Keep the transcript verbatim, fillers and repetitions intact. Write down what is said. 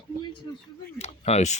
Ha, üst.